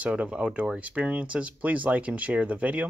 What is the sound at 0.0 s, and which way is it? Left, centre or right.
Speech, centre.